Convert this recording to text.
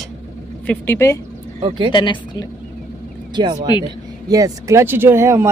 50 पे। Okay, then क्या बात है। यस, क्लच जो है हमारा।